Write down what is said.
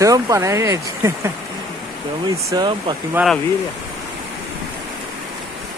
Sampa, né, gente? Estamos em Sampa, que maravilha.